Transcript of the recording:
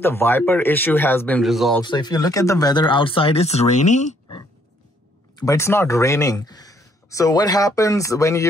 The wiper issue has been resolved. So if you look at the weather outside, it's rainy, but it's not raining. So what happens when you